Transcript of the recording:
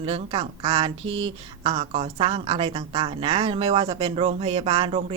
เรื่องของการที่ก่อสร้างอะไรต่างๆนะ ไม่ว่าจะเป็นโรงพยาบาลโรงเรียน